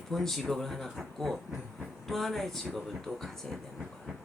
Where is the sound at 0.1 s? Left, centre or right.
Centre.